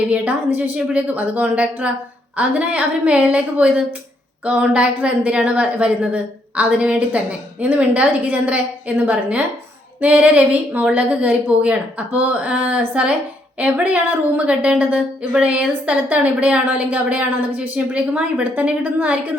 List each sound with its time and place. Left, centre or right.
0.1 s a woman's voice: right